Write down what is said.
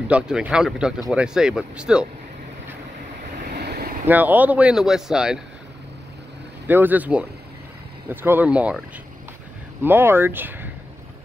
Productive and counterproductive what I say, but still. Now, all the way in the west side, there was this woman. Let's call her Marge. Marge